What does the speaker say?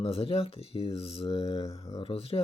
На заряд із розряду.